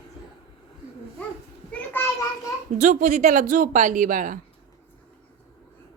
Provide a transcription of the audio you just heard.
झोपू दे त्याला, झोप आली बाळा.